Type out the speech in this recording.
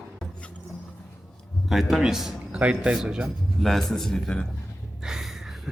Kayıtta mıyız? Kayıttayız hocam. Lens'in silipleri.